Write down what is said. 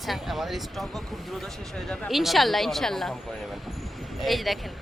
আমাদের স্টকও খুব দ্রুত শেষ হয়ে যাবে, ইনশাআল্লাহ, ইনশাআল্লাহ। করে নেবেন। এই যে দেখেন।